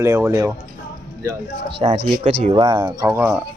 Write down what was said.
เร็วเร็ว ชนาธิปก็ถือว่าเขาก็